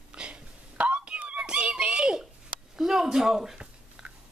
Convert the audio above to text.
Oh, cute TV! No, Toad.